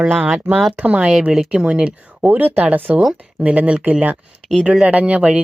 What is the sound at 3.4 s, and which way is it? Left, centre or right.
Speech, right.